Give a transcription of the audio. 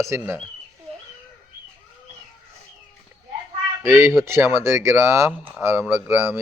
আছেন না। এই হচ্ছে আমাদের গ্রাম, আর আমরা গ্রামে।